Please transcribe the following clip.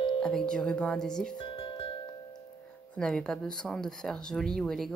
avec du ruban adhésif. Vous n'avez pas besoin de faire joli ou élégant.